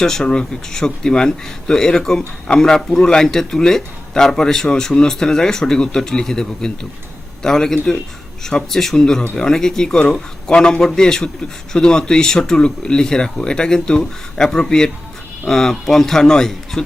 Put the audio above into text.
সর্বশক্তিমান। তো এরকম আমরা পুরো লাইনটা তুলে তারপরে শূন্যস্থানের জায়গায় সঠিক উত্তরটি লিখে দেবো কিন্তু, তাহলে কিন্তু সবচেয়ে সুন্দর হবে। অনেকে কি করো, ক নম্বর দিয়ে শুধুমাত্র ঈশ্বরটু লিখে রাখো, এটা কিন্তু অ্যাপ্রোপ্রিয়েট পন্থা নয়।